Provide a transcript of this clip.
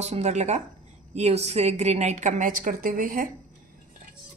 सुंदर लगा। ये उससे ग्रेनाइट का मैच करते हुए है।